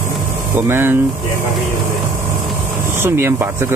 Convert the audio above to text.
我们顺便把这个。